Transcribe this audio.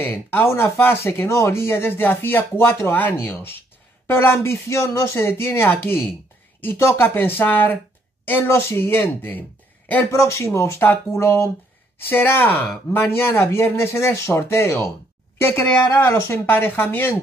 A una fase que no olía desde hacía 4 años. Pero la ambición no se detiene aquí y toca pensar en lo siguiente. El próximo obstáculo será mañana viernes en el sorteo, que creará los emparejamientos.